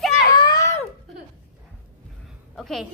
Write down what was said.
Okay.